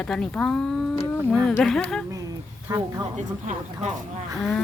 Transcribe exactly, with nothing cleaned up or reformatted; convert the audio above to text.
ตอนนี้พ่อมือกัน แม่ทำท้องมันปวดท้อง อ่า